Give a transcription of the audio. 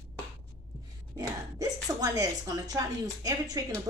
Yeah, this is the one that is going to try to use every trick in the book.